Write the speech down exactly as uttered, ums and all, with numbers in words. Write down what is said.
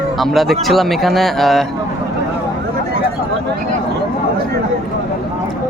আমরা দেখছিলাম এখানে আহ,